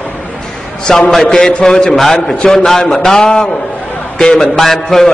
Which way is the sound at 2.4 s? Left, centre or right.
Centre.